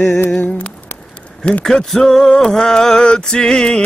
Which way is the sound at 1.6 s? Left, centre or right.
Centre.